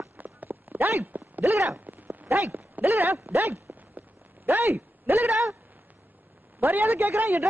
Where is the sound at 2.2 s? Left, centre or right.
Right.